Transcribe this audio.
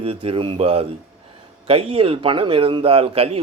திரும்பாது. கையில் பணம் இருந்தால் கலி.